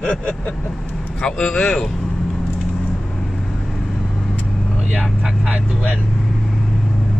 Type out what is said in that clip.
เขาเออเออ อยากทักทายตู้แว่น